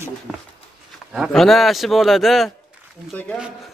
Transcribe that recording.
Mana shu bolada. Umid aka.